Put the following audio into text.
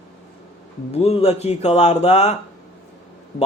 Bu dakikalarda.